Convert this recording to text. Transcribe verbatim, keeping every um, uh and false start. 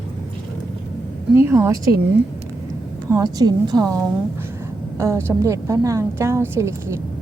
นี่หอศิลป์ หอศิลป์ของ เออสมเด็จพระนางเจ้าสิริกิติ์